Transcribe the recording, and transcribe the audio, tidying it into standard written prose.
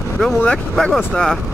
Meu moleque que vai gostar.